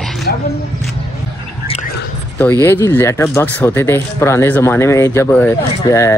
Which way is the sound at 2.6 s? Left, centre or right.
Centre.